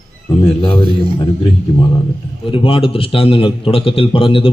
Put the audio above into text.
നമ്മെ എല്ലാവരെയും അനുഗ്രഹിക്കുമാറാകട്ടെ. ഒരുപാട് ദൃഷ്ടാന്തങ്ങൾ തുടക്കത്തിൽ പറഞ്ഞത്.